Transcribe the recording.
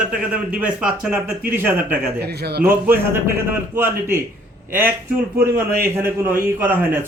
টাকা দামের ডিভাইস পাচ্ছেন আপনি 30,000 টাকা দিয়ে। 30,000। 90,000 টাকা দামের কোয়ালিটি, এক চুল পরিমাণ এখানে কোনো ই করা হয় না।